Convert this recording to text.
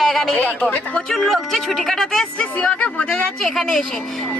জায়গা নেই। দেখো প্রচুর লোক যে ছুটি কাটাতে এসছে, সিওয়াকে বোঝা যাচ্ছে এখানে এসে।